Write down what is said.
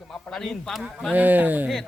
ปลานิล ปลานิลต่างประเทศ